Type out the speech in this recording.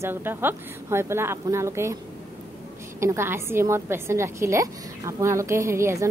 সজাগতা হওক, হৈ পেলাই আপোনালোকে এনেকুৱা ICU ৰুমত পেচেণ্ট ৰাখিলে আপোনালোকে হেৰি এজন।